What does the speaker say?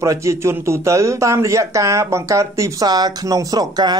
ប្រជាជនទូទៅតាមរយៈការបង្កើតទីផ្សារក្នុងស្រុកការ។